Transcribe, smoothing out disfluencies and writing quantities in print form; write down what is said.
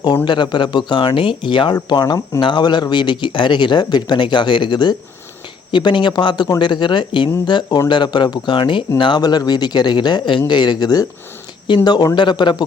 ஒன்றரை பரப்பு காணி யாழ்ப்பாணம் நாவலர் வீதிக்கு அருகில் விற்பனைக்காக இருக்குது. இப்போ நீங்கள் பார்த்து கொண்டிருக்கிற இந்த ஒன்றரை பரப்பு காணி நாவலர் வீதிக்கு அருகில் எங்கே இருக்குது? இந்த ஒன்றரை பரப்பு